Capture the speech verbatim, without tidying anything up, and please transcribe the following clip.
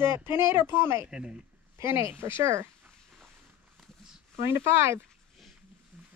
Is it pinnate or palmate? Pinnate. Pinnate for sure. Going to five.